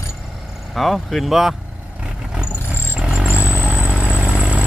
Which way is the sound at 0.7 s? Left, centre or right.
Centre.